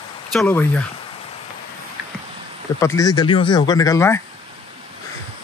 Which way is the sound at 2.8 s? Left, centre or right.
Centre.